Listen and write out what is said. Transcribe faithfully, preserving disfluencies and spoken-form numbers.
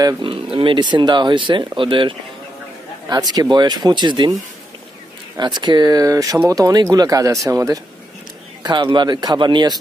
Medicine দেওয়া হয়েছে। ওদের আজকে বয়স পঁচিশ দিন। আজকে সম্ভবত অনেকগুলো কাজ আছে আমাদের। খাবার খাবার নিয়ে।